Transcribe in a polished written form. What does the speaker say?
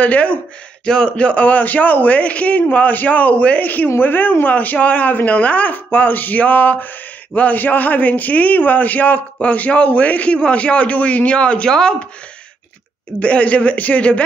Do. Whilst you're working with them, whilst you're having a laugh, whilst you're having tea, whilst you're working, whilst you're doing your job to the